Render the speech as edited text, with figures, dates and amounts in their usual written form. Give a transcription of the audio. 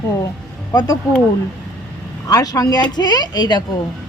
ও কত কুল, আর সঙ্গে আছে এই দেখো।